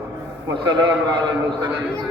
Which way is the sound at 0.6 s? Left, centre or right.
Right.